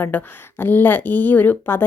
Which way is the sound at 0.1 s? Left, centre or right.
Left.